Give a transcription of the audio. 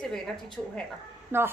Venner, de to hanner. Nå.